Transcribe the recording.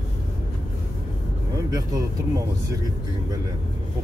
Бұл жақта да тұр мынау Сергек деген бәле.